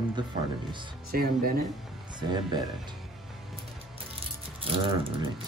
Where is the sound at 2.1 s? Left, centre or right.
Centre.